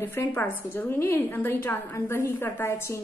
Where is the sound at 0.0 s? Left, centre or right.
Left.